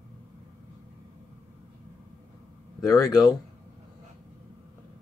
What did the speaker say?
There we go.